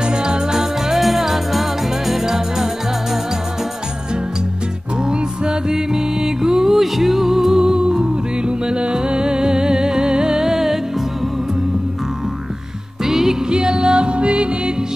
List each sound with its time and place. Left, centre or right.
0.0 s music: right
0.6 s music: centre
5.0 s music: right
13.0 s music: centre
13.5 s music: right